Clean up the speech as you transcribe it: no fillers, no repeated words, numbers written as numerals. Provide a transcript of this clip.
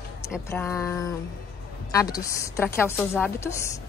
É pra hábitos, traquear os seus hábitos.